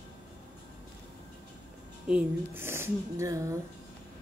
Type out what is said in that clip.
In the.